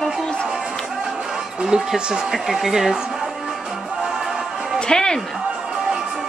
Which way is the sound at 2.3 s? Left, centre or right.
Centre.